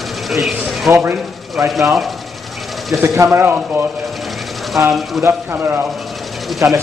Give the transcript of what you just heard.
It's hovering right now. There's a camera on board, and with that camera, we can